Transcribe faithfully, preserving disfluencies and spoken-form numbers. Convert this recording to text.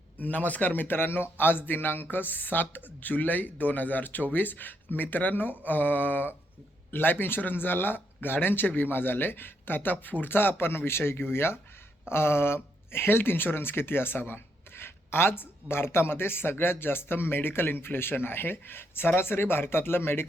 नमस्कार मित्रांनो, आज दिनांक सात जुलै दोन हजार चोवीस. मित्रांनो, लाईफ इन्शुरन्स झाला, गाड्यांचे विमा झाले, तर आता पुढचा आपण विषय घेऊया, हेल्थ इन्शुरन्स किती असावा. आज भारतामध्ये सगळ्यात जास्त मेडिकल इन्फ्लेशन आहे. सरासरी भारतातलं मेडिकल.